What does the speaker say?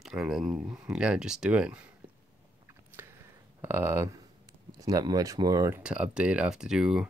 And then, yeah, just do it. There's not much more to update. I have to do